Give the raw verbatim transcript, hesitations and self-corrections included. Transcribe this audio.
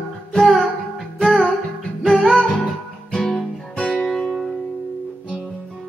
Now, now, now.